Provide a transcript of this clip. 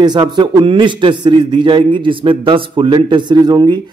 हिसाब से 19 test series दी जाएंगी, जिसमें 10 full length test series होंगी।